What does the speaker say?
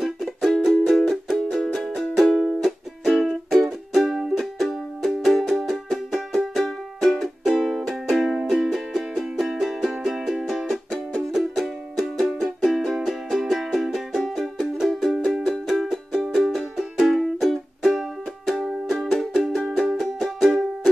(no speech)